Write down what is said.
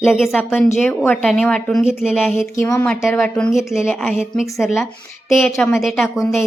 लगेच आपण जे वाटाणे वाटून घेतलेले आहेत किंवा मटर वाटून घेतलेले आहेत मिक्सरला, ते याच्यामध्ये टाकून द्यायचे.